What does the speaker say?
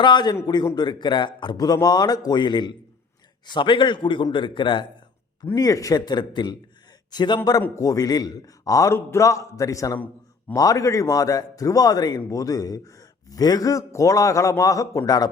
நடராஜன் குடிகொண்டிருக்கிற அற்புதமான கோயிலில், சபைகள் குடிகொண்டிருக்கிற புண்ணிய கஷேத்திரத்தில், சிதம்பரம் கோவிலில் ஆருத்ரா தரிசனம் மார்கழி மாத திருவாதிரையின் போது வெகு கோலாகலமாக கொண்டாட.